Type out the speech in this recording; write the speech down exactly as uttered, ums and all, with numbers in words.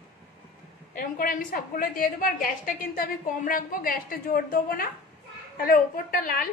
এরকম করে আমি সবগুলো দিয়ে দেবো। আর গ্যাসটা কিন্তু আমি কম রাখবো, গ্যাসটা জোর দেবো না, তাহলে ওপরটা লাল।